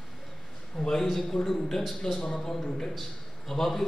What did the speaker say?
Y is equal to root x plus 1 upon root x। अब आप ये